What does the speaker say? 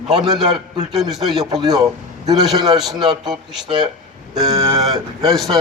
Hamleler ülkemizde yapılıyor. Güneş enerjisinden tut işte HES'ler.